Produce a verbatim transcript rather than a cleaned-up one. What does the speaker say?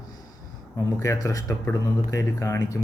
മമ്മൂക്ക എത്ര ഇഷ്ടപ്പെടുന്നതൊക്കെ അതിൽ കാണിക്കും.